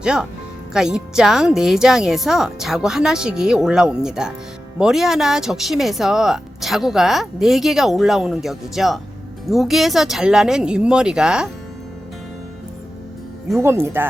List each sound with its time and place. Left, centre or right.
0.0 s speech: centre
13.6 s speech: centre